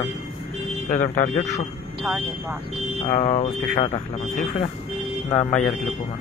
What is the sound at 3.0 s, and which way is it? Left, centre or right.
Speech, left.